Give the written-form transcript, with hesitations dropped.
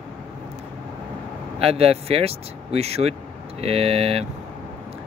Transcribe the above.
At the first, we should.